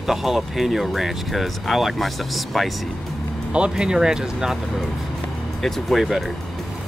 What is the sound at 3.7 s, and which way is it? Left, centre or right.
Speech, centre.